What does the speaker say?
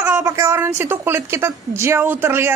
Kalau pakai orange itu kulit kita jauh terlihat.